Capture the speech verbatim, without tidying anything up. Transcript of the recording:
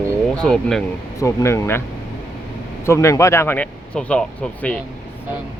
สูบหนึ่งสูบหนึ่งนะ สูบหนึ่งป่ะอาจารย์ฝั่งนี้ สูบสองสูบสี่ หนึ่ง